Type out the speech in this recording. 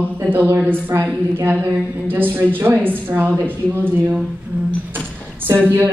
That the Lord has brought you together, and just rejoice for all that He will do. So if you would